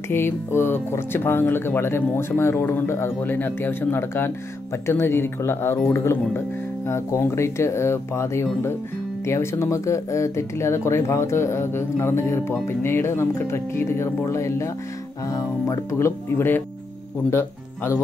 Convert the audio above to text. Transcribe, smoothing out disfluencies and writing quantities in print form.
കുറച്ച് ഭാഗങ്ങളൊക്കെ വളരെ മോശമായ റോഡുമുണ്ട്. അതുപോലെ തന്നെ അത്യാവശ്യം നടക്കാൻ പറ്റുന്ന രീതിക്കുള്ള റോഡുകളുമുണ്ട്. കോൺക്രീറ്റ് പാതയുണ്ട്. അത്യാവശ്യം നമുക്ക് തെറ്റില്ലാതെ കുറേ ഭാഗത്ത് നടന്ന് കയറി പോകാം. പിന്നീട് നമുക്ക് ട്രെക്ക് ചെയ്ത് കയറുമ്പോഴുള്ള എല്ലാ മടുപ്പുകളും ഇവിടെ ഉണ്ട്. അതുപോലെ.